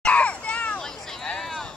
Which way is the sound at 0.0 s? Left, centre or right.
Left.